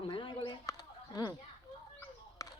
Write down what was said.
ไม่ให้ก็เลย อืม